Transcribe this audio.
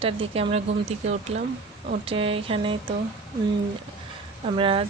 দিকে আমরা ঘুম থেকে উঠলাম। উঠে এখানে তো আমরা।